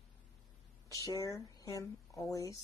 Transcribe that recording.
Share him always.